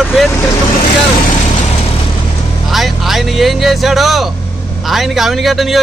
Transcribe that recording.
పేర్ని కృష్ణమూర్తి గారు ఆయన ఏం చేశాడో ఆయనకి అవనిగడ్డ.